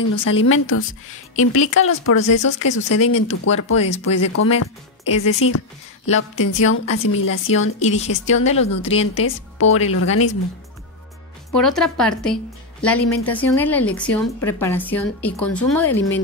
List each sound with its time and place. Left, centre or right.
0.2 s speech: left
7.8 s speech: centre
9.0 s speech: left
11.5 s a woman's voice: centre